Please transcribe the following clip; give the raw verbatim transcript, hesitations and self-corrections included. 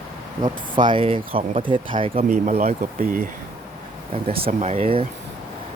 รถไฟของประเทศไทยก็มีมาร้อยกว่าปี ตั้งแต่สมัย